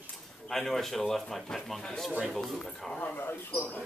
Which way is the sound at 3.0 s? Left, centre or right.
Left.